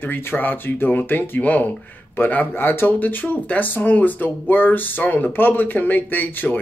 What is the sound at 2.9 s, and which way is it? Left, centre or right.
Speech, left.